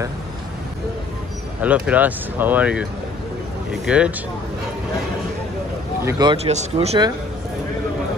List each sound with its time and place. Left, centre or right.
1.6 s speech: centre
6.0 s speech: centre